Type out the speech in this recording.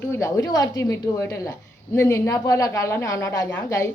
ഒരു വാർത്തയും വിട്ടു പോയിട്ടില്ല. ഇന്ന് നിന്നെപ്പോലെ കള്ളനാണോടാ ഞാൻ കൈ.